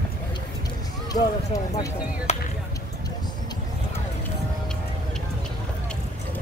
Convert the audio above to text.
No, that's not my.